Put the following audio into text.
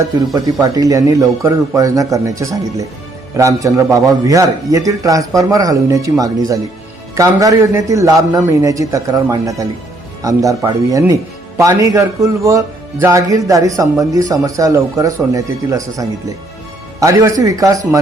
तिरुपती पाटील यांनी लवकरच उपाययोजना करण्याचे सांगितले. रामचंद्र बाबा विहार येथील ट्रान्सफॉर्मर हलविण्याची मागणी झाली. कामगार योजनेतील लाभ न मिळण्याची तक्रार मांडण्यात आली. आमदार पाडवी यांनी पाणी, घरकुल व जागीरदारी संबंधी समस्या लवकरच सोडण्यात येतील असं सांगितले. आदिवासी विकास.